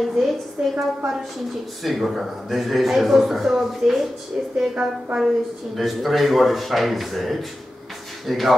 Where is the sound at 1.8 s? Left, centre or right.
Centre.